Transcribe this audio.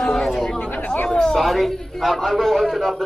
That's not exciting. I will open up the